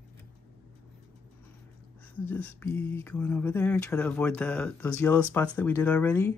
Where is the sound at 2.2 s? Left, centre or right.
Centre.